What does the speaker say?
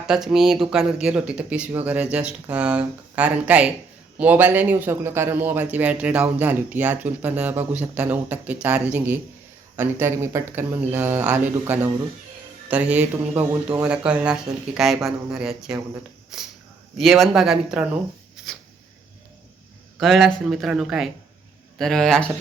आताच मी दुकानात गेलो, तिथं पिशवी वगैरे जस्ट, कारण काय मोबाईल नाही नेऊ शकलो, कारण मोबाईलची बॅटरी डाऊन झाली होती. अजून पण बघू शकता 9% चार्जिंग आहे आणि तरी मी पटकन म्हणलं आलो दुकानावरून. तर हे तुम्ही बघून तुम्हाला कळलं असेल की काय बनवणार आहे आज जेवणात. जेवण बघा मित्रांनो, कळलं असेल मित्रांनो काय. तर अशा.